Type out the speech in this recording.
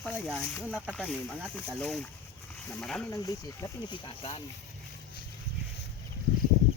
Palaya, doon nakatanim ang ating talong na marami ng beses na pinipitasan.